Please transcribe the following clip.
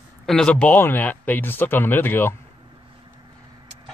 And there's a ball in that that you just sucked on a minute ago.